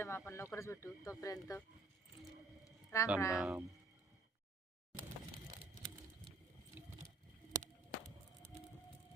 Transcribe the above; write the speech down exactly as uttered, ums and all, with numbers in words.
आपण लवकरच भेटू, तोपर्यंत राम राम. राम राम.